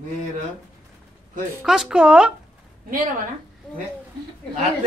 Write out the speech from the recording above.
मेरो। कसको? मेरो भन।